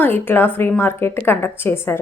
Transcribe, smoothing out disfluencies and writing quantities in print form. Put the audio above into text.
ఇట్లా free market conduct చేశారు.